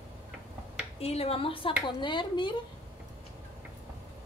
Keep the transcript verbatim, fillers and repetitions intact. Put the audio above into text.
Y le vamos a poner, mire,